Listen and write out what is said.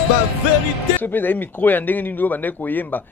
Ba vérité. Soki mpe ezali micro ya ndenge nini oyo bandaki koyemba.